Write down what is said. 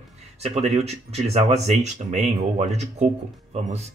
Você poderia utilizar o azeite também, ou óleo de coco. Vamos